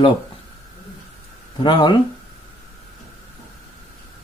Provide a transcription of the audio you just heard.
অলপ ধৰা হ'ল।